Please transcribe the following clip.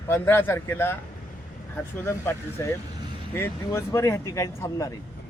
15 तारखेला हर्षवर्धन पाटील साहेब हे दिवसभर ह्या ठिकाणी थांबणार आहेत.